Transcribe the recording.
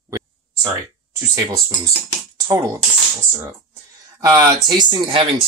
Sorry, 2 tablespoons total of the simple syrup. Having